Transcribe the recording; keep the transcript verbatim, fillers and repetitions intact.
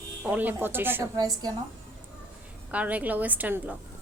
Only পঁচিশশো। Price কেন? কারণ এগুলো ওয়েস্টার্ন ব্লক।